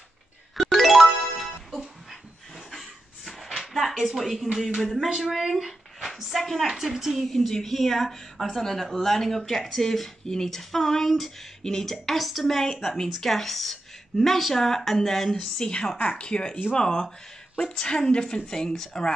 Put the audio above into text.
Oh. That is what you can do with the measuring. The second activity you can do here, I've done a little learning objective. You need to find, you need to estimate, that means guess, measure, and then see how accurate you are with 10 different things around.